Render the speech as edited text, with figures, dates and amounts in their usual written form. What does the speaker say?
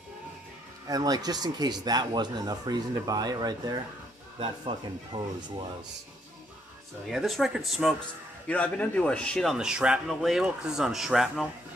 And like, just in case that wasn't enough reason to buy it right there, that fucking pose was. So yeah, this record smokes. You know, I've been into a shit on the Shrapnel label, because it's on Shrapnel.